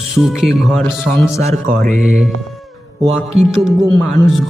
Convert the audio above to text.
সুখে ঘর সংসার করে। অকৃতজ্ঞ মানুষ।